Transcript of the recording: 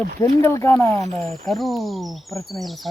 பெண்களுக்கான அந்த கரு பிரச்சனைகள்.